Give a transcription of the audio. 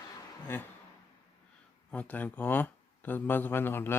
O tego. To jest bardzo fajny.